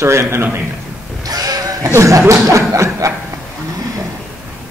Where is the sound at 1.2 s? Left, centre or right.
Right.